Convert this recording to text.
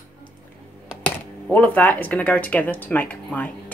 All of that is going to go together to make my